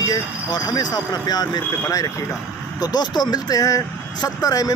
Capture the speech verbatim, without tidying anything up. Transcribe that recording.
और हमेशा अपना प्यार मेरे पे बनाए रखिएगा। तो दोस्तों मिलते हैं सत्तर एम एम।